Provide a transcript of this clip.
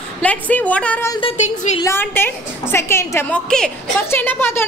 Let's see what are all the things we learned in second term. Okay, first என்ன பார்த்தோம்?